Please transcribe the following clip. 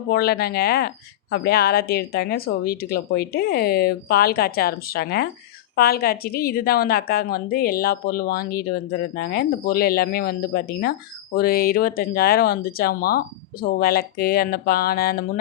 போடல நாங்கள், அப்படியே ஆராத்தி எடுத்தாங்க. ஸோ வீட்டுக்குள்ளே போயிட்டு பால் காய்ச்ச ஆரம்பிச்சிட்டாங்க. பால் காய்ச்சிட்டு இதுதான் வந்து அக்காங்க வந்து எல்லா பொருளும் வாங்கிட்டு வந்துருந்தாங்க. இந்த பொருள் எல்லாமே வந்து பார்த்திங்கன்னா ஒரு 25,000 வந்துச்சாமா. ஸோ விளக்கு, அந்த பானை, அந்த.